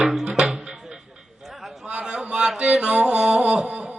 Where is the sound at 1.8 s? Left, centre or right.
Right.